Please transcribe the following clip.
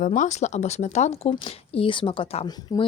Масло або сметанку і смакота. Ми